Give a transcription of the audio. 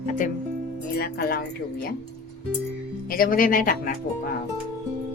आता हिला लावून ठेवूया. ह्याच्यामध्ये नाही टाकणार पोका.